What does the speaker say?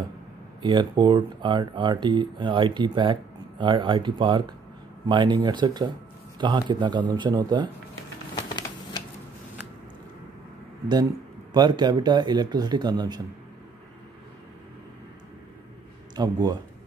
Airport, IT park, mining etcetera, कहाँ कितना consumption होता है। Then per capita electricity consumption of Goa.